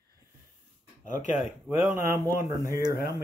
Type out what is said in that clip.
Okay, well, now I'm wondering here how many.